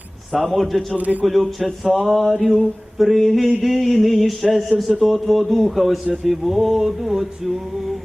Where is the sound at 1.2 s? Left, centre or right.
Centre.